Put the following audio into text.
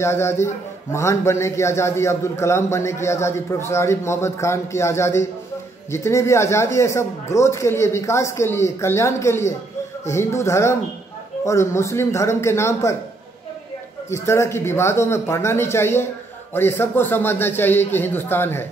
आज़ादी, महान बनने की आज़ादी, अब्दुल कलाम बनने की आज़ादी, प्रोफेसर आरिफ मोहम्मद खान की आज़ादी, जितनी भी आज़ादी है सब ग्रोथ के लिए, विकास के लिए, कल्याण के लिए। हिंदू धर्म और मुस्लिम धर्म के नाम पर इस तरह की विवादों में पड़ना नहीं चाहिए और ये सबको समझना चाहिए कि हिंदुस्तान है।